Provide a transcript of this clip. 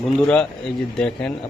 বন্ধুরা, এই যে দেখেন।